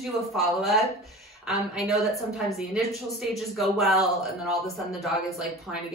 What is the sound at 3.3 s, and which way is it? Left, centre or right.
Speech, centre.